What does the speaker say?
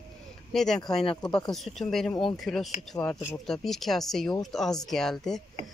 Neden kaynaklı? Bakın sütüm benim 10 kilo süt vardı burada. Bir kase yoğurt az geldi.